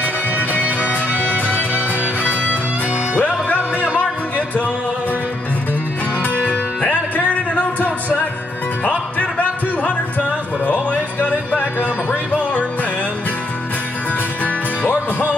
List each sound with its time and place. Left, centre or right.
0.0 s music: left
3.2 s music: left
6.9 s music: left
14.4 s music: left